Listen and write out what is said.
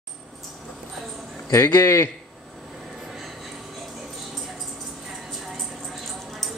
Iggy.